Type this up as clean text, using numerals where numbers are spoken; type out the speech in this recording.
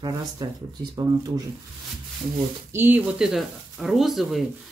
Прорастать. Вот здесь, по-моему, тоже. Вот. И вот это розовые.